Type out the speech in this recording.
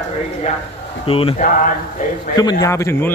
ดูนะ คือมันยาวไปถึงนู้น